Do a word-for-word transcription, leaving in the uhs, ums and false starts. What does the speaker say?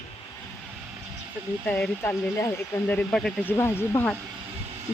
सगळी तयारी चाललेली आहे. एकंदरीत बटाट्याची भाजी, भात.